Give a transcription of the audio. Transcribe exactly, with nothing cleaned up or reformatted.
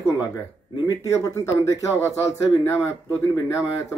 कौन लगे नहीं। मिट्टी के बर्तन तुमने देखा होगा, साल छह महीने में, दो तीन महीने में।